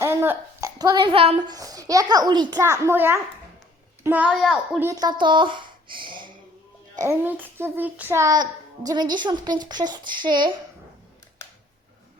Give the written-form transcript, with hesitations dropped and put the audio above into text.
No, powiem wam, jaka ulica moja. Moja ulica to Mickiewicza 95/3.